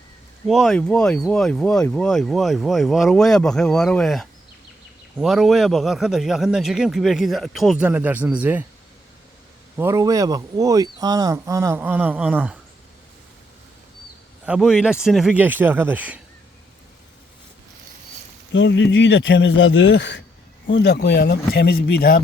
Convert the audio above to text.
Vay vay vay vay vay vay vay. Varrovaya bak he, varrovaya. Varrovaya bak arkadaş, yakından çekeyim ki belki de toz zannedersiniz he. Varrovaya bak. Oy anam anam anam anam. Ha, bu ilaç sınıfı geçti arkadaş. Dördüncüyü de temizledik. Bunu da koyalım. Temiz bir daha.